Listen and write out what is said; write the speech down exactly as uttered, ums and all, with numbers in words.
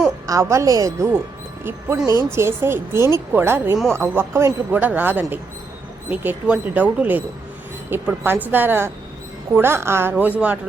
అవ్వలేదు. ఇప్పుడు నేను చేసే దీనికి కూడా రిమూవ్ ఒక్క వెంట్రుక కూడా రాదండి, మీకు ఎటువంటి డౌటు లేదు. ఇప్పుడు పంచదార కూడా ఆ రోజ్ వాటర్.